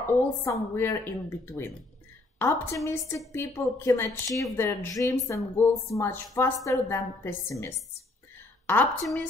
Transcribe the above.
All somewhere in between. Optimistic people can achieve their dreams and goals much faster than pessimists. Optimists